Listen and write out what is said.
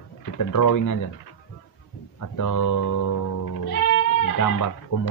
Kita drawing aja atau gambar.